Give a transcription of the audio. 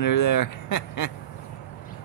There.